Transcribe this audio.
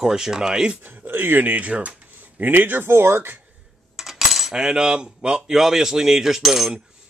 Course, your knife. You need your fork. And, well, you obviously need your spoon.